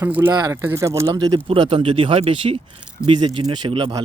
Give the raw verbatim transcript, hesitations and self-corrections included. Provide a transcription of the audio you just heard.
গুলা আরেকটা যেটা বললাম, যদি পুরাতন যদি হয় বেশি, বীজের জন্য সেগুলো ভালো।